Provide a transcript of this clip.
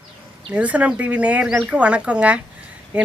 நிதர்சனம் டிவி நேயர்களுக்கு வணக்கங்க.